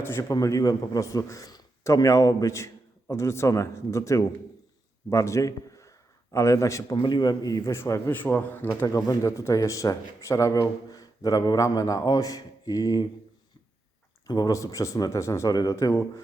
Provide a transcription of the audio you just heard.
Tu się pomyliłem, po prostu to miało być odwrócone do tyłu bardziej, ale jednak się pomyliłem i wyszło jak wyszło, dlatego będę tutaj jeszcze przerabiał, dorabiał ramę na oś i po prostu przesunę te sensory do tyłu.